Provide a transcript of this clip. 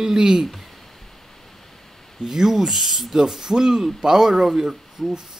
Use the full power of your true